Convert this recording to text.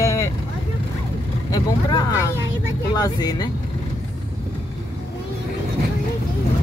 É bom pra o lazer, né?